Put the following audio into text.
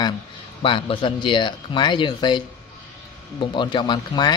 នបាទបើសិនជាខ្មែរយើងសរសេរបងប្អូនចង់បានខ្មែរ។